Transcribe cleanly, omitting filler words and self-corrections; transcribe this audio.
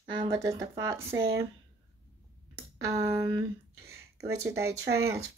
What does the fox say? Get Rich or Die Trying. It's